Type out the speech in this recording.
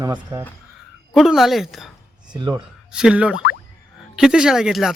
नमस्कार. कुठून आले? सिल्लोड. सिल्लोड. किती शेळ्या घेतल्या?